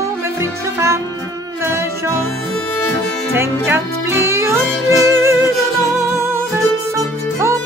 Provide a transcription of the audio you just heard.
Med Fritiof Andersson. Tänk att bli uppbjuden av en sån.